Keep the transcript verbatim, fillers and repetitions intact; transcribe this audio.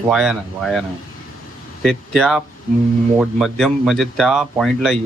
वाया नाही, वाया नाही. ते त्या मो- मध्यम म्हणजे त्या पॉइंटला.